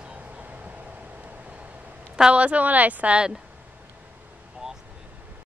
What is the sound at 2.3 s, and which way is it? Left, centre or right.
Speech, right.